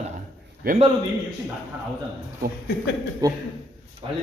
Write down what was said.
왼발로도 이미 60 다 나오잖아요. Go. Go.